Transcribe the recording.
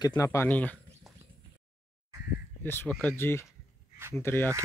कितना पानी है इस वक्त जी दरिया की।